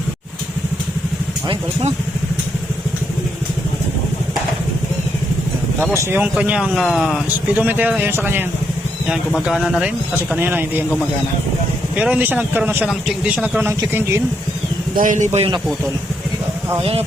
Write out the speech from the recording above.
Okay, balik mo na. Tapos yung kanyang speedometer, ayun sa kanya yan. Yan, gumagana na rin kasi kanina hindi yan gumagana. Pero hindi siya nagkaroon ng check engine dahil iba yung naputol. Yan yung